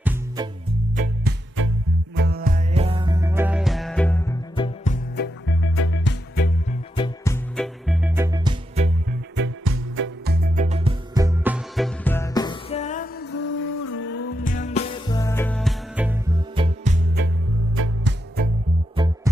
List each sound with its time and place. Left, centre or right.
0.0 s music: centre
0.9 s music: right; by 6.8 s left
7.5 s music: centre
9.4 s music: right; by 16.3 s centre
16.5 s music: centre
17.7 s music: right